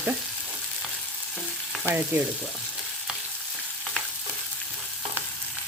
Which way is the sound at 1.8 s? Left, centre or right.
Right.